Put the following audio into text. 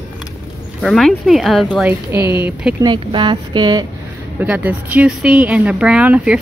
Reminds me of like a picnic basket. We got this juicy and the brown. If you're